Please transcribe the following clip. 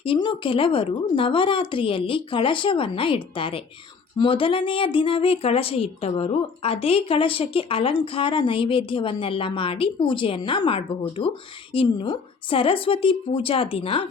ಇನ್ನು ಕೆಲವರು ನವರಾತ್ರಿಯಲ್ಲಿ ಕಳಶವನ್ನು ಇಡ್ತಾರೆ. ಮೊದಲನೆಯ ದಿನವೇ ಕಳಶ ಇಟ್ಟವರು ಅದೇ ಕಳಶಕ್ಕೆ ಅಲಂಕಾರ ನೈವೇದ್ಯವನ್ನೆಲ್ಲ ಮಾಡಿ ಪೂಜೆಯನ್ನು ಮಾಡಬಹುದು. ಇನ್ನು ಸರಸ್ವತಿ ಪೂಜಾ ದಿನ.